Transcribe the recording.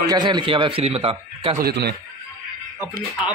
कैसे लिखेगा web series बता, क्या सोचे तूने? अपने आप।